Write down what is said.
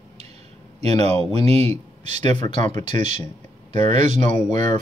You know, we need stiffer competition. There is nowhere